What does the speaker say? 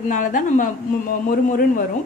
தான் நம்ம மொறு மொறுன்னு வரும்.